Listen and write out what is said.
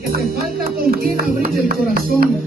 Que te falta con quien abrir el corazón.